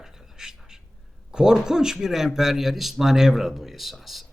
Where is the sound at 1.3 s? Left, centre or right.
Centre.